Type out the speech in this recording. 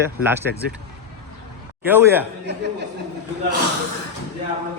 Last exit કેવું યાર?